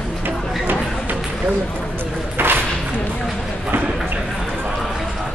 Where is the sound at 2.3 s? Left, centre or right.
Right.